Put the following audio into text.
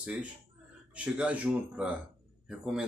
Vocês chegar junto para recomendar.